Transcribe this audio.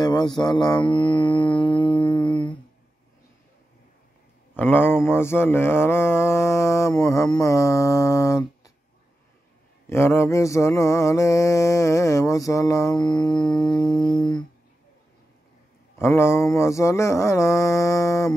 Wasallam. Allahumma salli ala Muhammad. Ya Rabbi salli alaihi wasallam. Allahumma salli ala.